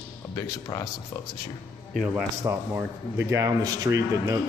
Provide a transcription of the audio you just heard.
A big surprise to some folks this year. You know, last thought, Mark, the guy on the street that